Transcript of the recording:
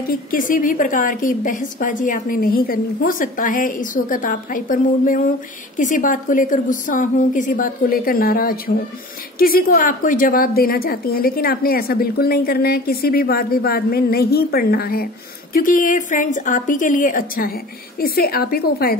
कि किसी भी प्रकार की बहसबाजी आपने नहीं करनी। हो सकता है इस वक्त आप हाइपर मोड में हो, किसी बात को लेकर गुस्सा हो, किसी बात को लेकर नाराज हो, किसी को आप कोई जवाब देना चाहती हैं, लेकिन आपने ऐसा बिल्कुल नहीं करना है। किसी भी वाद विवाद में नहीं पड़ना है, क्योंकि ये फ्रेंड्स आप ही के लिए अच्छा है, इससे आप ही को फायदा।